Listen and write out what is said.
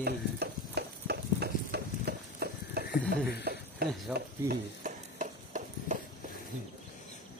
Shopee.